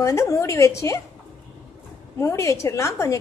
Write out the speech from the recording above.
வந்து மூடி வச்சிடலாம். கொஞ்சம்.